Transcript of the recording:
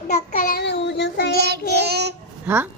હા.